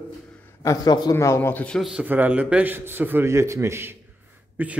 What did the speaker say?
Ətraflı məlumat üçün 055 070.